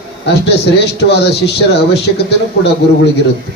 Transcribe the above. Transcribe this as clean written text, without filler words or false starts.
ಅಷ್ಟೇ ಶ್ರೇಷ್ಠವಾದ ಶಿಷ್ಯರ ಅವಶ್ಯಕತೆಯೂ ಕೂಡ ಗುರುಗಳಿಗಿರುತ್ತೆ.